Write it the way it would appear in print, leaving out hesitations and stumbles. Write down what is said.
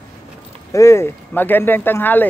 Hey, magandang tanghali.